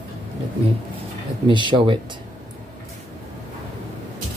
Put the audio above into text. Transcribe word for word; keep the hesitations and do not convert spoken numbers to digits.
Let me let me show it.